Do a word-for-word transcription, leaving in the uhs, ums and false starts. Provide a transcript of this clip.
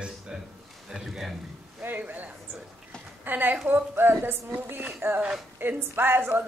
That, that you can be. Very well answered. And I hope uh, this movie uh, inspires all.